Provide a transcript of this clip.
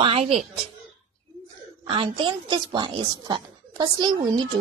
Find it. I think this one is fast. Firstly, we need to